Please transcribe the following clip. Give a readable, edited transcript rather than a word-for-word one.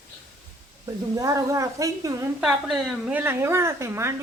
બધું ગારો ગારો થઈ ગયું. હું તો આપણે મેલા હેવાના છે માંડવી.